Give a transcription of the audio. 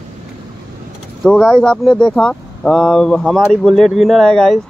तो गाइस आपने देखा हमारी बुलेट विनर है गाइस।